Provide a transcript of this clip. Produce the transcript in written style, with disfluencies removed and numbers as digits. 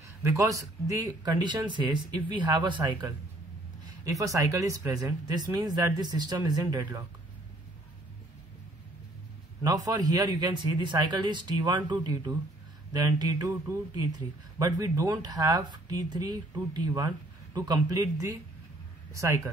Because the condition says if we have a cycle, if a cycle is present, this means that the system is in deadlock. Now for here you can see the cycle is T1 to T2, then T2 to T3, but we don't have T3 to T1 to complete the cycle.